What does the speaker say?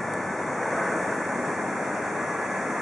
(no speech)